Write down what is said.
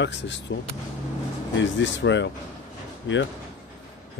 Access to is this rail, yeah.